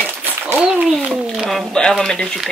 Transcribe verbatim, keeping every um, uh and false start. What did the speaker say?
Oh. Um, what element did you pick?